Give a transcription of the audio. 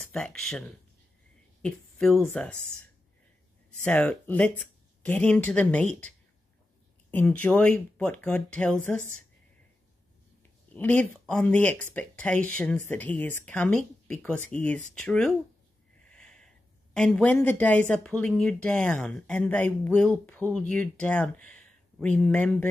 Satisfaction. It fills us. So let's get into the meat. Enjoy what God tells us. Live on the expectations that He is coming, because He is true. And when the days are pulling you down, and they will pull you down, remember